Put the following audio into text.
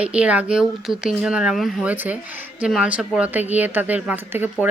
এর আগেও দু তিনজনের এমন হয়েছে যে মালসা পোড়াতে গিয়ে তাদের মাথা থেকে পড়ে।